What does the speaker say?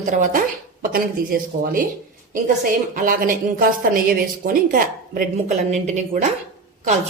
తర్వాత పక్కనకి తీసేసుకోవాలి. ఇంకా సేమ్ అలాగనే ఇంకాస్త నెయ్యి వేసుకొని ఇంకా బ్రెడ్ ముక్కలన్నింటినీ కూడా కాల్చు.